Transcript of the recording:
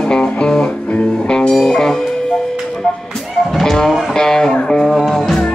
(no speech)